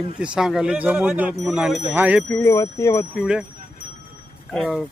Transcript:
किमती सांगायला जमवून देऊत म्हणाले. हा, हे पिवळे होत, ते होत पिवळे.